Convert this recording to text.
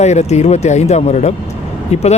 2025ஆம் வருடம். இப்போ தான்.